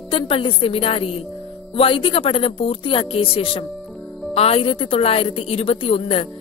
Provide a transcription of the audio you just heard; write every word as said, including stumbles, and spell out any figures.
പുത്തൻപള്ളി സെമിനാരിയിൽ വൈദിക പഠനം പൂർത്തിയാക്കിയ ശേഷം ആയിരത്തി തൊള്ളായിരത്തി ഇരുപത്തിയൊന്ന്.